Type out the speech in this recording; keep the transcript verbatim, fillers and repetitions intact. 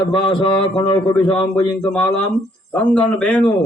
বাসা কনক বিষম বজিন্ত মালাম চন্দন বেণু।